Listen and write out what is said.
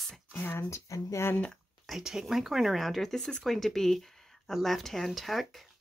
And then I take my corner rounder. This is going to be a left hand tuck.